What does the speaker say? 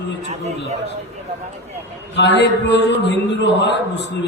ইচ্ছে করে যাওয়া আসে। কাজের প্রয়োজন হিন্দুরও হয়, মুসলিম।